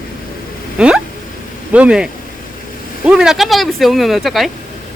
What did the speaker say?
응? 몸에. 오메, 나 깜빡 입었어요. 오메, 어쩔까이?